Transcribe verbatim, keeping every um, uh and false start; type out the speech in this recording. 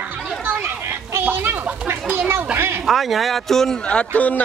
អញហើយអត់ជូនអត់ជូន។